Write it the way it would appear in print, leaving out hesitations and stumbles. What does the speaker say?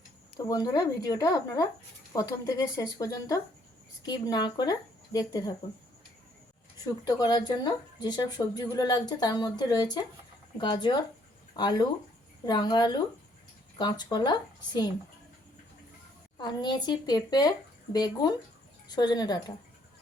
তো বন্ধুরা, ভিডিওটা আপনারা প্রথম থেকে শেষ পর্যন্ত স্কিপ না করে দেখতে থাকুন। শুক্তো করার জন্য যেসব সবজিগুলো লাগছে তার মধ্যে রয়েছে গাজর, আলু, রাঙা আলু, কাঁচকলা, শিম, আর নিয়েছি পেঁপে, বেগুন, সজনে ডাঁটা।